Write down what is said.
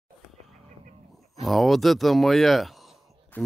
А вот это моя.